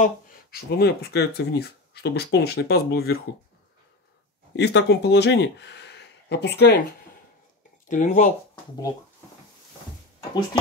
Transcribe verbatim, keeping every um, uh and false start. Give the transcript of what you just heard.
Шатуны опускаются вниз, чтобы шпоночный паз был вверху. И в таком положении опускаем коленвал в блок. Опустили.